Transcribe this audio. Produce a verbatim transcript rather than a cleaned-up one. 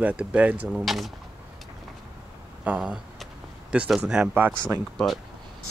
That the bed's aluminum. Uh, this doesn't have box link, but.